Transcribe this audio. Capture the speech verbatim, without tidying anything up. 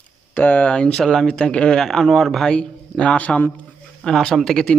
তা ইনশাল্লাহ আমি তাকে, আনোয়ার ভাই আসাম আসাম থেকে তিনি।